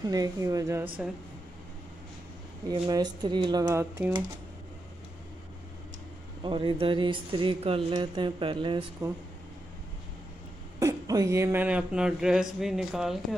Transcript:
की वजह से ये मैं इस्त्री लगाती हूँ और इधर ही इस्त्री कर लेते हैं पहले इसको। और ये मैंने अपना ड्रेस भी निकाल के।